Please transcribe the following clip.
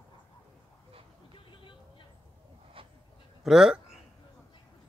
Prêt.